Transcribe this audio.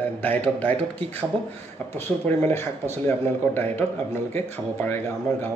ডায়েটত কি খাব? প্ৰচুৰ পৰিমাণে শাক পাচলি আপোনালোকৰ ডায়েটত আপোনালোকে খাব পাৰে। আমাৰ গাঁৱত।